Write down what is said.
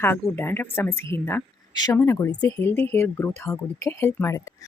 ಹಾಗೂ ಡ್ಯಾಂಡ್ರಫ್ ಸಮಸ್ಯೆಯಿಂದ ಶಮನಗೊಳಿಸಿ healthy hair growth ಆಗೋದಕ್ಕೆ ಹೆಲ್ಪ್ ಮಾಡುತ್ತೆ.